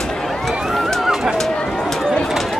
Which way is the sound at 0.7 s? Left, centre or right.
Centre.